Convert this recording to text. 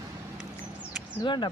ഇത് വേണ്ട.